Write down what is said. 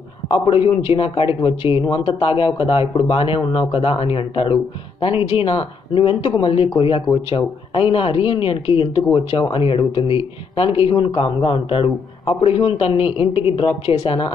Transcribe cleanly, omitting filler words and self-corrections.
అప్పుడు హ్యూన్ జీనా కాడికి వచ్చి నువ్వు అంత తాగావు కదా, ఇప్పుడు బాగానే ఉన్నావు కదా అని అంటాడు. దానికి జీనా నువ్వెందుకు మళ్ళీ కొరియాకు వచ్చావు, అయినా రీయూనియన్కి ఎందుకు వచ్చావు అని అడుగుతుంది. దానికి హ్యూన్ కామ్గా ఉంటాడు. అప్పుడు హ్యూన్ తన్ని ఇంటికి డ్రాప్ చేశానా?